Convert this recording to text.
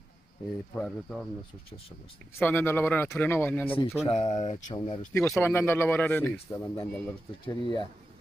E poi al ritorno è successo questo. Stavo andando a lavorare a Torrenova? Sì, c'è una Dico, stavo andando a lavorare lì. Sì, stavo andando alla rosticceria.